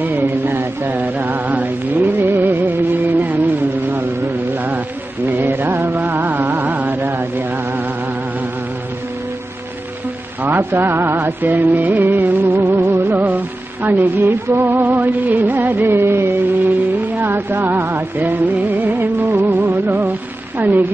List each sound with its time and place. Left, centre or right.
0.0 s mantra: right
2.1 s music: right
4.6 s mantra: right
5.8 s music: right
10.4 s music: right
12.7 s music: right
13.8 s music: right
15.9 s music: right
17.3 s music: right
20.5 s a sound: right